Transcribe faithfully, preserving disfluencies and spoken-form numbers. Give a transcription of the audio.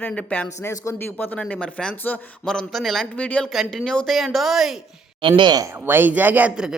అండి, పెన్షన్ వేసుకొని దిగిపోతానండి. మరి ఫ్రెండ్స్, మరి అంతా ఇలాంటి వీడియోలు కంటిన్యూ అవుతాయండి. ఓయ్ అండి, వైజాగ్ యాత్రికుడు.